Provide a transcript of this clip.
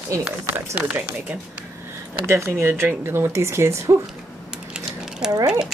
Anyways, back to the drink making. I definitely need a drink dealing with these kids. Whew. All right.